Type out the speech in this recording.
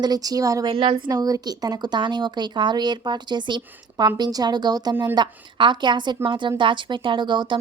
ఇచ్చి వారు వెళ్లాల్సిన ఊరికి తనకు తానే ఒక కారు ఏర్పాటు చేసి పంపించాడు గౌతమ్ నంద. ఆ క్యాసెట్ మాత్రం దాచిపెట్టాడు గౌతమ్.